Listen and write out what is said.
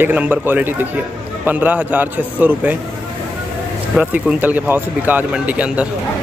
एक number quality देखिए, 15,600 रुपये प्रति क्विंटल के भाव से बिका आज मंडी के अंदर।